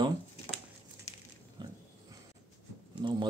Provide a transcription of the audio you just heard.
Now.